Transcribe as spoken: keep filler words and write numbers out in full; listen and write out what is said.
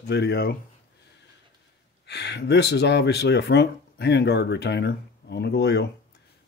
Video. This is obviously a front handguard retainer on the Galil.